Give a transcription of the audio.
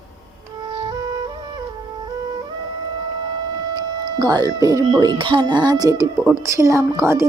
গল্পের বইখানা যেটি পড়ছিলাম কদিন।